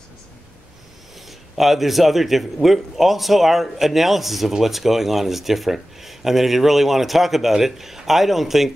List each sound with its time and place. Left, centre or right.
1.6 s a man's voice: centre